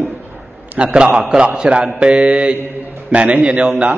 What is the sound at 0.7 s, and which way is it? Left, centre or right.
Mantra, right.